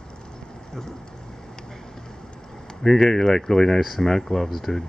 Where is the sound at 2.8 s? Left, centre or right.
Centre.